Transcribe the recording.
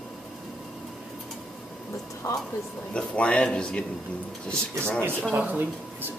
The top is like... The flange is getting just crunched. Is it buckling? Is it